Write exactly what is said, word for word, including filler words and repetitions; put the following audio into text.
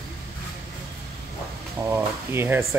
और ये है।